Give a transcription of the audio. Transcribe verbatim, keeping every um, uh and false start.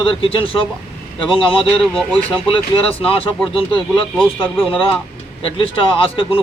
আমাদের kitchen shop এবং আমাদের ওই স্যাম্পলের ক্লিয়ারেন্স না আসা পর্যন্ত এগুলো ক্লোজ থাকবে। ওনারা অ্যাটলিস্ট আজকে কোনো।